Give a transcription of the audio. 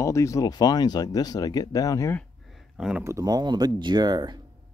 All these little finds like this that I get down here, I'm going to put them all in a big jar.